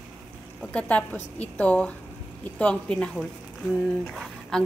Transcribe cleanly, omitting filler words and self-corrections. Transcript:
Pagkatapos ito ang